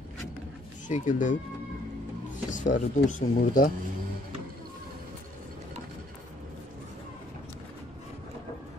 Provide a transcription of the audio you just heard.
Şu şekilde isfarı dursun burada.